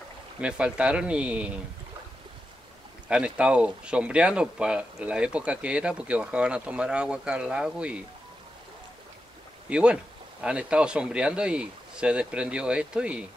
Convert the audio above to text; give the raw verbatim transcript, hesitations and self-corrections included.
Me faltaron y han estado sombreando para la época que era, porque bajaban a tomar agua acá al lago y, y bueno, han estado sombreando y se desprendió esto y.